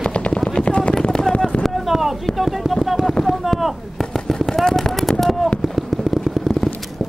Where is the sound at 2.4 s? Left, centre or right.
Centre.